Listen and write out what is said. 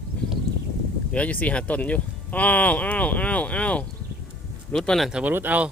เหลืออยู่สี่หาต้นอยู่อ้าวอ้าวอ้าวอ้าว รุดป่ะนั่นถ้าบ่รุดเอา